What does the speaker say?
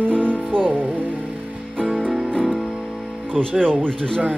Fall. 'Cause hell was designed.